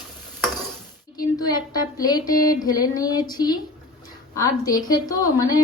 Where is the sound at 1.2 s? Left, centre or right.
Centre.